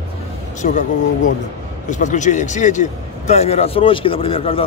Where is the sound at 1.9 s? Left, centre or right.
Left.